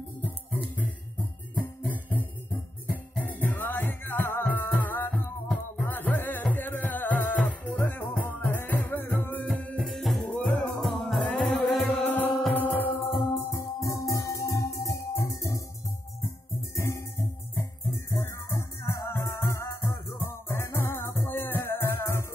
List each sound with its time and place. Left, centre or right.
1.6 s music: left
9.8 s music: centre
10.2 s music: left; by 11.9 s centre
12.0 s music: left
13.5 s music: left
16.7 s music: left
17.6 s music: left
20.9 s music: left